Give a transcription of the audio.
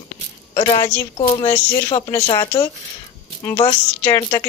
राजीव को मैं सिर्फ अपने साथ बस स्टैंड तक।